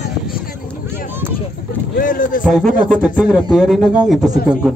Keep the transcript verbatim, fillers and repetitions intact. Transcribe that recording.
Paykuna kutin tigra tiyarina kan, entonces kankuna.